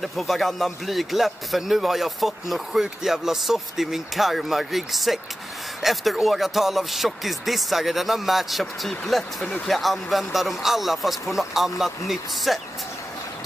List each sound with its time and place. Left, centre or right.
0.0 s speech: centre